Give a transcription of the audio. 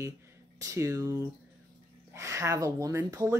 To have a woman pull a